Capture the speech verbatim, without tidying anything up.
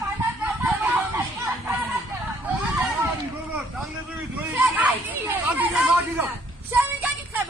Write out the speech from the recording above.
შენ გეკითხება.